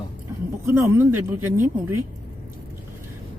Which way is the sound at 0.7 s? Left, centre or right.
Centre.